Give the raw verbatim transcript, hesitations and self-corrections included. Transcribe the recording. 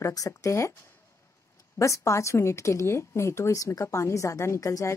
रख सकते हैं, बस पाँच मिनट के लिए, नहीं तो इसमें का पानी ज़्यादा निकल जाएगा।